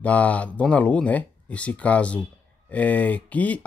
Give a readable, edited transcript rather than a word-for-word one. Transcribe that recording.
Da Dona Lu, né? Esse caso que